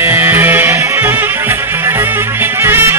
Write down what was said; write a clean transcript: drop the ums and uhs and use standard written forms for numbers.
(no speech)